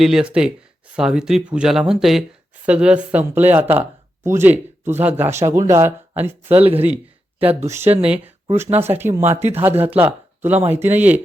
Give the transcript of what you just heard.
असते. सावित्री पूजाला म्हणते, सगळं संपलंय आता. पूजे, तुझा गाशा गुंडाळ आणि चल घरी. त्या दुष्यंतने कृष्णासाठी मातीत हात घातला, तुला माहिती नाहीये.